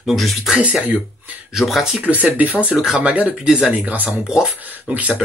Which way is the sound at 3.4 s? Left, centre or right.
Centre.